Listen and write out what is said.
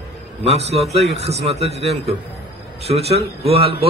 Mahsulotlar, xizmatlar juda ham ko'p. Shuning uchun bu hali.